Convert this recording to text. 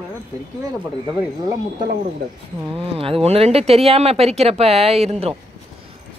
பெருக்கவே இல்லை பண்றது. தவிர இவ்வளோலாம் முத்தெல்லாம் விடக்கூடாது. அது ஒன்று ரெண்டு தெரியாமல் பறிக்கிறப்ப இருந்துரும்.